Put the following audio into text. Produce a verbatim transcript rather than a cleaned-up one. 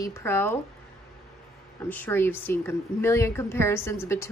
Pro. I'm sure you've seen a million comparisons between.